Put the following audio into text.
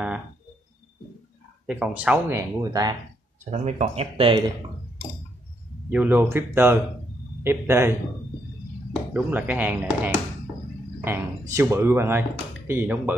Cái con 6.000 của người ta, so sánh với con FT đi, Yolo Flipper FT. Đúng là cái hàng này hàng siêu bự bạn ơi, cái gì nó cũng bự.